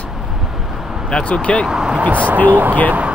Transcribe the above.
That's okay. You can still get